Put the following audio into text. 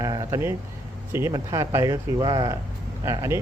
ตอนนี้สิ่งที่มันพลาดไปก็คือว่าอันนี้